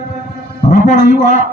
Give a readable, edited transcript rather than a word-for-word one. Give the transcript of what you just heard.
ᱨᱚᱯᱚᱲ ᱦᱩᱭᱩᱜᱼᱟ᱾